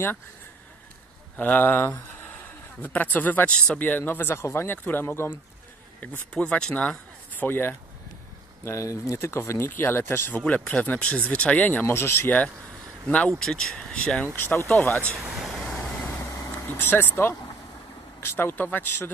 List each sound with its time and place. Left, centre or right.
1.3 s speech: left
6.3 s speech: left
7.3 s speech: left
8.6 s speech: left
10.3 s speech: centre
11.8 s speech: left
13.3 s speech: centre
14.2 s speech: left
15.3 s vehicle: centre
16.3 s vehicle: left
16.6 s speech: left